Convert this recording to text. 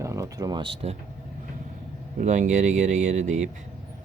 Şu an oturum açtı. Buradan geri geri geri deyip.